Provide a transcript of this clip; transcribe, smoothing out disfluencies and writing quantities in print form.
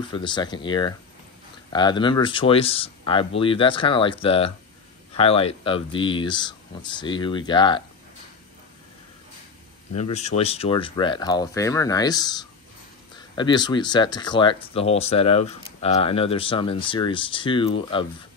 For the second year. The Member's Choice, I believe that's kind of like the highlight of these. Let's see who we got. Member's Choice, George Brett, Hall of Famer, nice. That'd be a sweet set to collect the whole set of. I know there's some in Series 2 of